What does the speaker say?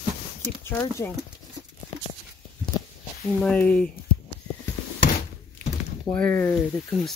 Keep charging. My wire that goes